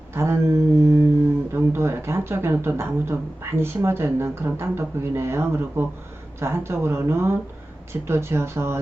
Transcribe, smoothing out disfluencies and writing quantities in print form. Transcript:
다른 정도 이렇게 한쪽에는 또 나무도 많이 심어져 있는 그런 땅도 보이네요. 그리고 저 한쪽으로는 집도 지어서.